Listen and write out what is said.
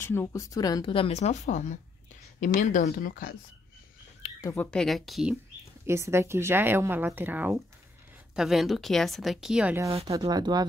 Continuo costurando da mesma forma, emendando no caso. Então, eu vou pegar aqui, esse daqui já é uma lateral, tá vendo que essa daqui, olha, ela tá do lado.